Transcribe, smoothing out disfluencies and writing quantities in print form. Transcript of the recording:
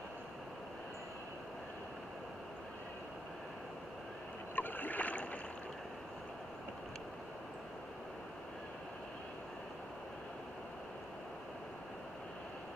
(no speech)